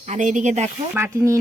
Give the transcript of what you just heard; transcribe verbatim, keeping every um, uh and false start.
আর এইদিকে দেখো বাটি নিয়ে।